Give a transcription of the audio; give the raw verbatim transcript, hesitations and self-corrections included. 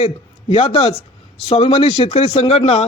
यातच स्वाभिमानी शेतकरी संघटना.